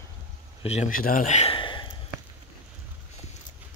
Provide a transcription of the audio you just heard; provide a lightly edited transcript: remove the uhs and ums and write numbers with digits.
Przejdziemy się dalej.